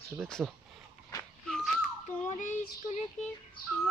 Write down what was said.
দেখছো? তোমাদের স্কুলে কি?